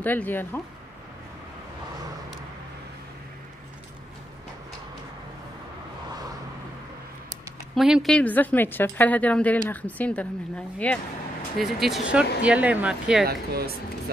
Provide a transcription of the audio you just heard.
الموديل ديالها. المهم كاين بزاف ما يتشاف، بحال هذه راهم دايرين لها 50 درهم هنايا ياك. des t-shirts ديال les marques ياك. لاكوست.